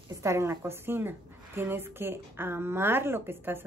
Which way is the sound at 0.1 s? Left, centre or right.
Centre.